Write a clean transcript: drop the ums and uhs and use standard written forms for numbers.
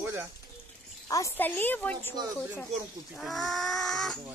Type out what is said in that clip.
А остальные вон чухаются. Корм купить.